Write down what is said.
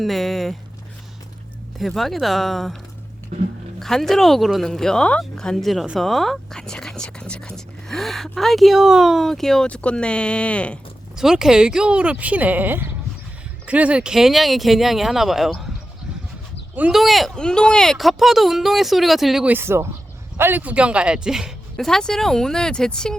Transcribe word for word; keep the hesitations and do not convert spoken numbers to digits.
네. 대박이다. 간지러워 그러는겨? 간지러서. 간질 간질 간질 간질. 아, 귀여워. 귀여워 죽겠네. 저렇게 애교를 피네. 그래서 개냥이 개냥이 하나 봐요. 운동회 운동회 가파도 운동회 소리가 들리고 있어. 빨리 구경 가야지. 사실은 오늘 제 친구.